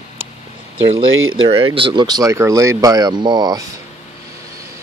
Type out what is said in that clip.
Their eggs, it looks like, are laid by a moth.